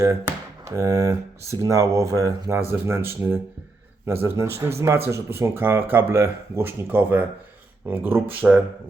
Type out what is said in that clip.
Sygnałowe na zewnętrzny wzmacniacz. A tu są kable głośnikowe grubsze.